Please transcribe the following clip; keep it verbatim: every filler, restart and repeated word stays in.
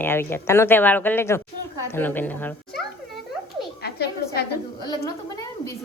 આવી ગયા. તનુ, તે વાળું કરી લીધું? તનુ બેન વાળું. આ ચપલું ખાધું. અલગ નહોતું બનાવ્યું ને બીજું.